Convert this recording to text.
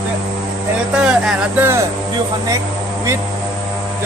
The elevator and ladder will connect with.